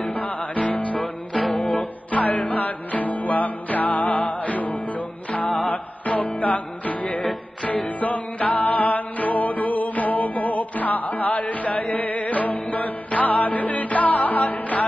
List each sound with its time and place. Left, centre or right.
0.1 s music: left
2.0 s music: left